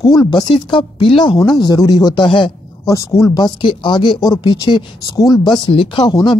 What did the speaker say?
School buses का पीला होना जरूरी होता है और स्कूल बस के आगे और पीछे स्कूल बस लिखा होना।